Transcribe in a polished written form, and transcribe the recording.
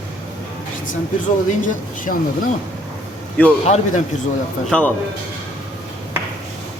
Şimdi sen pirzola deyince şey anladın ama Yok. harbiden pirzola yaptılar. Tamam.